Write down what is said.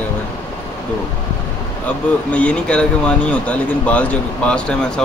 हुआ है। तो अब मैं ये नहीं कह रहा कि वहाँ नहीं होता, लेकिन बाज़ टाइम ऐसा।